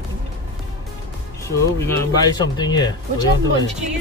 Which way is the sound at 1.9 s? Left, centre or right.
Centre.